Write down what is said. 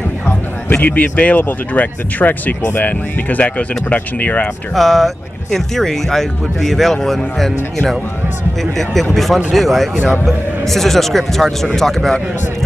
But you'd be available to direct the Trek sequel then, because that goes into production the year after. In theory, I would be available, and you know, it would be fun to do. But since there's no script, it's hard to sort of talk about.